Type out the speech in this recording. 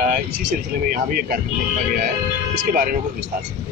इसी सिलसिले में यहाँ भी एक कार्यक्रम रखा गया है, इसके बारे में कुछ विस्तार से।